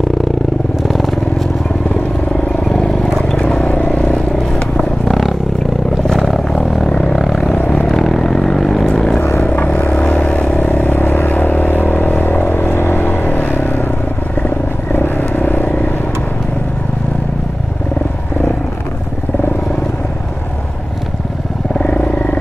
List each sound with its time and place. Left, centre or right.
0.8 s vehicle: centre
2.5 s vehicle: centre
3.3 s vehicle: centre
4.7 s vehicle: centre
6.0 s a sound: centre
6.9 s vehicle: centre
9.4 s vehicle: left
21.7 s wild animals: left